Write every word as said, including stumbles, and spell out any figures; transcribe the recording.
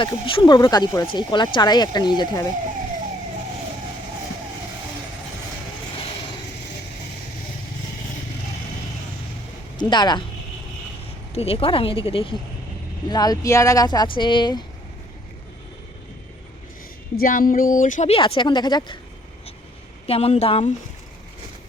ভীষণ বড় বড় কাঁদি পড়েছে, এই কলার চারাই একটা নিয়ে যেতে হবে। দাঁড়া তুই দেখো আর আমি এদিকে দেখি। লাল পেয়ারা গাছ আছে, জামরুল সবই আছে। এখন দেখা যাক কেমন দাম।